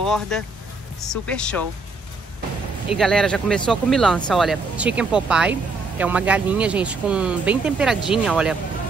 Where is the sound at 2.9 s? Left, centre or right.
Centre.